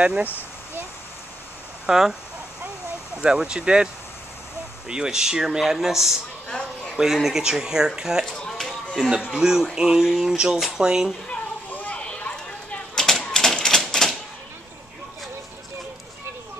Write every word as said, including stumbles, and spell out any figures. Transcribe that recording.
Madness? Yeah. Huh? I like Is that what you did? Yeah. Are you at Shear Madness? Waiting to get your hair cut in the Blue Angels plane?